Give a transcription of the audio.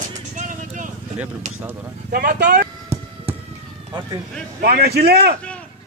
Τρία μπροστά τώρα. Σταματάει! Πάμε, Αχιλλέα!